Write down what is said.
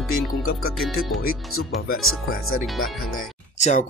Tin cung cấp các kiến thức bổ ích giúp bảo vệ sức khỏe gia đình bạn hàng ngày. Chào.